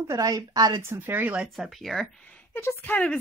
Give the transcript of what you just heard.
That I added some fairy lights up here, it just kind of is.